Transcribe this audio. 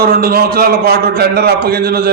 2 సంవత్సరాల పాటు టెండర్ అప్పగించడం.